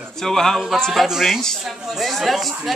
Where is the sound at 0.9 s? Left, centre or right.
Centre.